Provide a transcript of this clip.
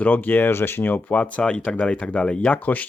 Drogie, że się nie opłaca i tak dalej, i tak dalej. Jakość.